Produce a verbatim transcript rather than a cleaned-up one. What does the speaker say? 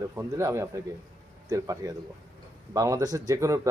Phone দিলে আমি আপনাকে তেল পাঠিয়ে দেবো বাংলাদেশের যে কোনো।